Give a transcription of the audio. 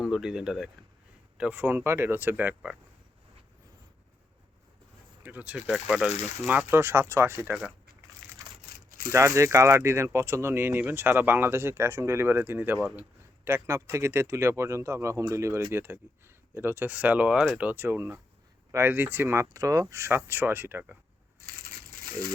সুন্দর ডিজাইনটা দেখেন। এটা ফ্রন্ট পার্ট, এটা হচ্ছে ব্যাক পার্ট, এটা হচ্ছে ব্যাক পার্ট আসবে মাত্র 780 টাকা। যার যে কালার ডিজাইন পছন্দ নিয়ে নেবেন। সারা বাংলাদেশে ক্যাশ অন ডেলিভারিতে নিতে পারবেন। টেকনাফ থেকে তেঁতুলিয়া পর্যন্ত আমরা হোম ডেলিভারি দিয়ে থাকি। এটা হচ্ছে সালোয়ার, এটা হচ্ছে ওড়না। প্রাইস দিচ্ছি মাত্র 780 টাকা। এই।